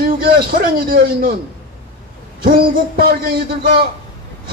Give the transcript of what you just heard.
지옥에 혈연이 되어 있는 중국 빨갱이들과.